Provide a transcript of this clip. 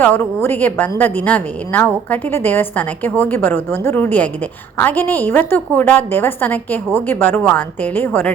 ಅವರು ಊರಿಗೆ ಬಂದ ದಿನವೇ ನಾವು ಕಟೀಲು ದೇವಸ್ಥಾನಕ್ಕೆ ಹೋಗಿ ಬರುವುದು ಒಂದು ರೂಢಿಯಾಗಿದೆ. ಹಾಗೆಯೇ ಇವತ್ತು ಕೂಡ ದೇವಸ್ಥಾನಕ್ಕೆ ಹೋಗಿ ಬರುವ ಅಂತೇಳಿ.